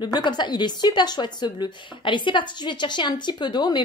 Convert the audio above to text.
Le bleu comme ça, il est super chouette ce bleu. Allez, c'est parti, je vais te chercher un petit peu d'eau, mais